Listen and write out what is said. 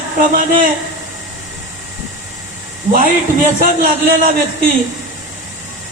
प्रमाणे वाईट व्यसन लागलेला व्यक्ती.